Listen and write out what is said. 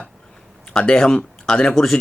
അദ്ദേഹം അതിനെക്കുറിച്ച്.